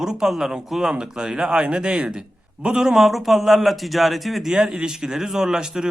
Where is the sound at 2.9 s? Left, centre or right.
Centre.